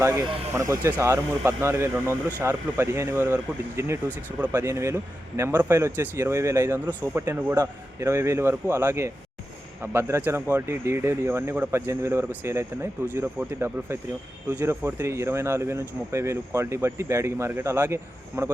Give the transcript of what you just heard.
అలాగే మనకు వచ్చేసి ఆరుమూరు 14,200, షార్ప్లు 15,000 వరకు, జిన్ని 26 కూడా 15,000, నెంబర్ 5 వచ్చేసి 20,500, సూపర్ 10 కూడా 20,000 వరకు. అలాగే భద్రాచలం క్వాలిటీ, డీడేలు ఇవన్నీ కూడా 18,000 వరకు సేల్ అవుతున్నాయి. 2043 553 2043 24,000 నుంచి 30,000 క్వాలిటీ బట్టి బ్యాడిగి మార్కెట్. అలాగే మనకు.